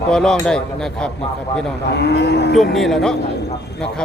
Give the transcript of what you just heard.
ต่อรองได้นะครับนี่ครับพี่น้อง จุ่มนี่แหละเนาะ นะครับ